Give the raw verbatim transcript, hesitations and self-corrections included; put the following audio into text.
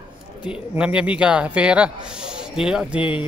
Di una mia amica Vera di, di.